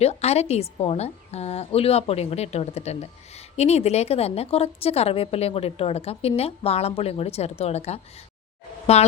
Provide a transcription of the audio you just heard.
ഒരു അര ടീസ്പൂണ് ഉലുവാപ്പൊടിയും കൂടി ഇട്ട് കൊടുത്തിട്ടുണ്ട്. ഇനി ഇതിലേക്ക് തന്നെ കുറച്ച് കറിവേപ്പിലയും കൂടി ഇട്ട് കൊടുക്കാം. പിന്നെ വാളംപുളിയും കൂടി ചേർത്ത് കൊടുക്കാം.